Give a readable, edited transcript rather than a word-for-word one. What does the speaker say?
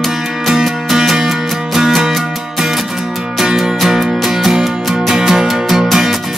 (no speech)